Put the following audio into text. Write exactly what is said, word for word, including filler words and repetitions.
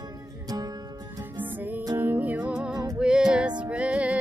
Sing your whispering.